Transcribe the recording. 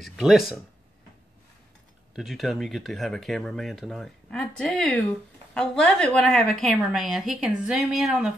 Glisten. Did you tell him you get to have a cameraman tonight? I do. I love it when I have a cameraman. He can zoom in on the